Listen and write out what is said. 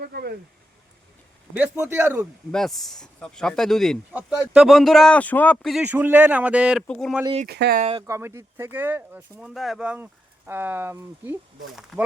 বৃহস্পতি আর রবি। ব্যাস, সপ্তাহে দুদিন। সপ্তাহে। তো বন্ধুরা, সব কিছু শুনলেন আমাদের পুকুর মালিক কমিটির থেকে সুমনদা এবং কি।